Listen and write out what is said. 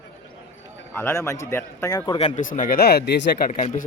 అలానే మంచి దట్టంగా కూడా కనిపిస్తున్నాయి కదా, దేశీయ కాడ కనిపిస్తుంది.